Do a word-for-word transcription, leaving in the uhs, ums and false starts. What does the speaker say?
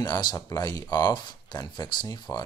A supply of confectionery for.